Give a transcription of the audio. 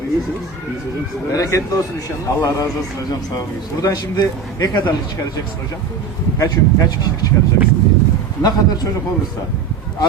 İyisiniz. İyiyiz hocam, siz de. Bereketli olsun inşallah. Allah razı olsun hocam, sağ olun. Buradan şimdi ne kadarlık çıkaracaksın hocam? Kaç kişilik çıkaracaksın? Ne kadar çocuk olursa.